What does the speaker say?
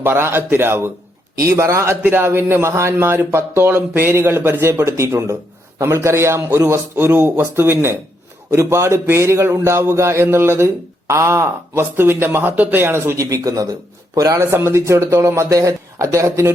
ബറാഅത്ത് രാവ്. ഈ ബറാഅത്ത് രാവിന് മഹാന്മാര് 10ഓളം പേരുകൾ പരിചയപ്പെടുത്തിയിട്ടുണ്ട്. നമ്മൾക്കറിയാം, ഒരു വസ്തുവിന് ഒരുപാട് പേരുകൾ ഉണ്ടാവുക എന്നുള്ളത് ആ വസ്തുവിന്റെ മഹത്വത്തെയാണ് സൂചിപ്പിക്കുന്നത്. ഒരാളെ സംബന്ധിച്ചിടത്തോളം അദ്ദേഹത്തിന്